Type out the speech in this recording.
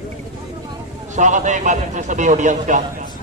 स्वागत है एक बार फिर से सभी ऑडियंस का।